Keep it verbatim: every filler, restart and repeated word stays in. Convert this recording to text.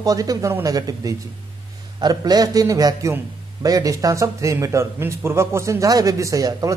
Positive ଜଣକୁ negative ଦେଇଛି are placed in vacuum by a distance of three meter means ପୂର୍ବ question ଯାହା ଏବେ ବି ସେଇଆ କେବଳ।